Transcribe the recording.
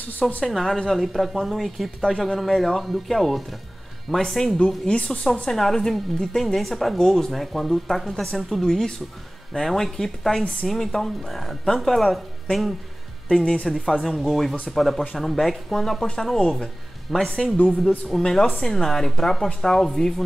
São cenários ali para quando uma equipe está jogando melhor do que a outra. Mas sem dúvida, isso são cenários de tendência para gols, né? Quando está acontecendo tudo isso, né? Uma equipe está em cima, então tanto ela tem tendência de fazer um gol e você pode apostar no back, quanto apostar no over. Mas sem dúvidas, o melhor cenário para apostar ao vivo.